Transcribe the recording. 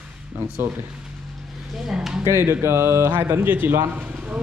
Đang sốt đây. Cái này được 2 tấn chưa chị Loan?